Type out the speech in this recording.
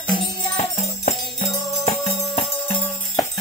Vinhas do Senhor.